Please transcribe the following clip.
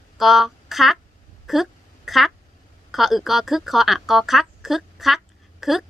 กอคัก คึกคัก คออึกอคึกคออะกอคักคึกคักคึก